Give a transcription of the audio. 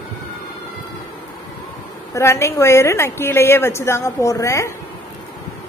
Running wire நான் கீழேயே வச்சு தாங்க போடுறேன்.